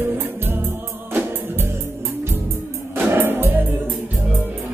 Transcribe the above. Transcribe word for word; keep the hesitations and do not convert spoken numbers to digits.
Where do we go?